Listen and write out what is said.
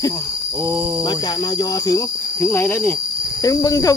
โอ้ มาจากนายอถึงไหนแล้วนี่ ถึงบึงท